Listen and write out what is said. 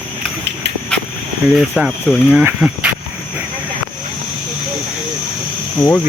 ทะเลสาบสวยงาม โอ้ย